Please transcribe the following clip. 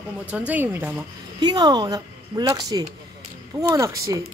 뭐 전쟁입니다. 뭐 빙어 물낚시, 붕어 낚시.